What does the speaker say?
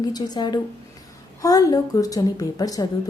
చూశాడు. హాల్లో కూర్చొని పేపర్ చదువుతూ.